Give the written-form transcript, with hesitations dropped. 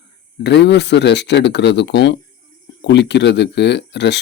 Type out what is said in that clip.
Drivers rest எடுக்கிறதுக்கும் குளிக்கிறதுக்கு rest.